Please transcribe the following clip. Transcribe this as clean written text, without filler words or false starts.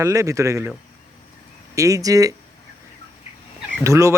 হাঁটলে ভিতরে গেলেও। এই যে ধুলো।